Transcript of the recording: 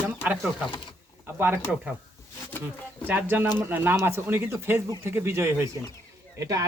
আরেকটা উঠাও আব্বু, আরেকটা উঠাও। চারজন নাম আছে। উনি কিন্তু ফেসবুক থেকে বিজয়ী হয়েছেন। এটা।